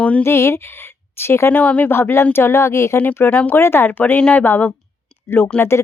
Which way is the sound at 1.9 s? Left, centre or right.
Left.